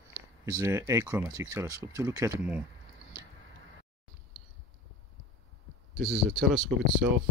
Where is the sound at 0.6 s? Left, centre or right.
Centre.